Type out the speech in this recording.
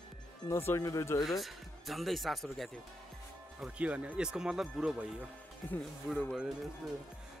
नसक्ने रहेछ है त। झन्डै सास रोकेको थियो। अब के गर्ने, यसको मतलब बुढो भयो। बुढो भयो नि यस्तै।